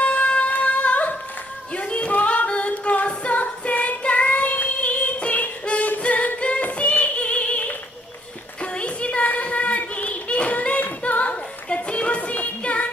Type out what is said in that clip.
ユニフォームこそ世界一美しい。食いしばる歯にリフレクト、勝ち星。